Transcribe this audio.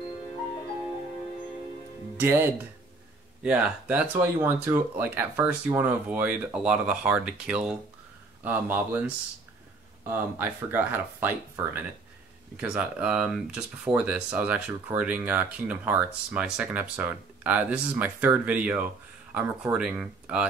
Dead. Yeah, that's why you want to, like, at first you want to avoid a lot of the hard to kill moblins. I forgot how to fight for a minute because just before this I was actually recording Kingdom Hearts, my second episode. This is my third video I'm recording.